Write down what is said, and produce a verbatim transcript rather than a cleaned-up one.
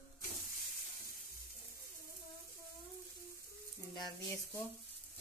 डाल दिए इसको।